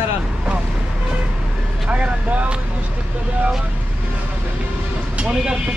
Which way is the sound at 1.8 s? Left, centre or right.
Right.